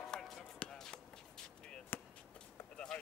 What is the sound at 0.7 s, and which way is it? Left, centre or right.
Basketball bounce, centre.